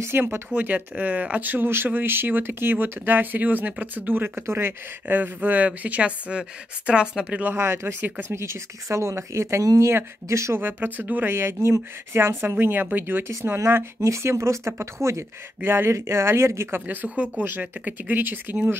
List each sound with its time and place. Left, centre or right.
0.0 s speech: right
0.6 s speech: right
5.0 s a woman's voice: right
7.5 s speech: right
8.4 s speech: right
10.6 s speech: right
11.3 s speech: right
14.0 s speech: right
16.8 s speech: right